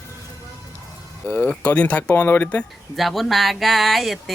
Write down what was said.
কদিন থাকবো আমাদের বাড়িতে? যাব না গায়েতে।